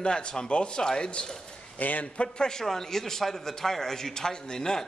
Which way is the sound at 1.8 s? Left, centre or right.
Left.